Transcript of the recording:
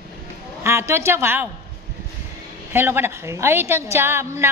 À, tuôn trước phải không? Hello, bắt đầu. Ấy tháng Chạp.